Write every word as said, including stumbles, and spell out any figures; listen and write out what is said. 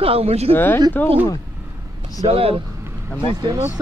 Carro, imagina. É, então, mano. Galera, é vocês têm noção.